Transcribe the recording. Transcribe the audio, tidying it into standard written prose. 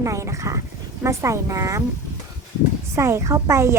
ในนะคะ มาใส่น้ำ ใส่เข้าไป